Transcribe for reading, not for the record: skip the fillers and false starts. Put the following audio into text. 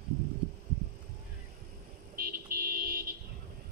(no speech)